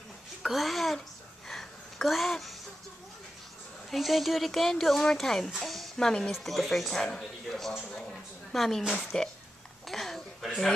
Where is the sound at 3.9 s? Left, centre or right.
Centre.